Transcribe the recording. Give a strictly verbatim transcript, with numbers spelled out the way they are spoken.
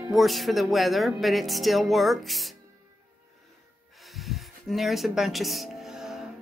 Worse for the weather, but it still works. And there's a bunch of